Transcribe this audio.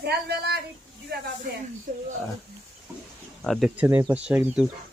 আর দেখছেন এই পাশে কিন্তু।